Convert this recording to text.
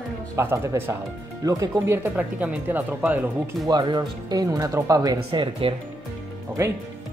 Bastante pesado. Lo que convierte prácticamente a la tropa de los Wookiee Warriors en una tropa berserker, ¿ok?